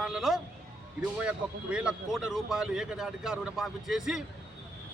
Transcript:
21,000 కోట్ల రూపాయలు ఏకధాటిగా రుణమాఫీ చేసి.